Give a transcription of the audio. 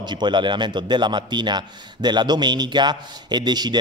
Oggi poi l'allenamento della mattina della domenica e deciderà.